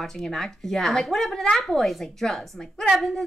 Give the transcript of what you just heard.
Watching him act. Yeah. I'm like, what happened to that boy? He's like, drugs. I'm like, what happened to